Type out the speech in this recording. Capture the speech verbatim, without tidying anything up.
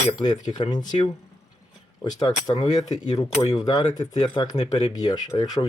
Є плитки камінців. Ось так встановити і рукою вдарити, ти так не переб'єш. А якщо